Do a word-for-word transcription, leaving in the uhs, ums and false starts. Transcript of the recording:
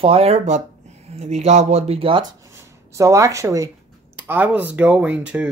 Fire, but we got what we got. So actually, I was going to.